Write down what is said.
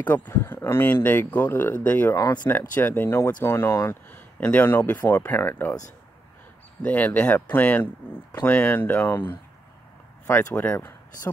Up, I mean, they are on Snapchat, they know what's going on, and they'll know before a parent does. They have planned fights, whatever. So.